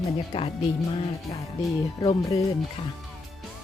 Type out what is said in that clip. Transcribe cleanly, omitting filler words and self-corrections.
บรรยากาศดีมากอากาศดีร่มรื่นค่ะ